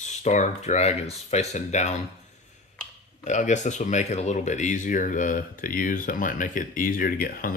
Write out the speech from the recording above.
Stardrag is facing down. I guess this would make it a little bit easier to use. It might make it easier to get hung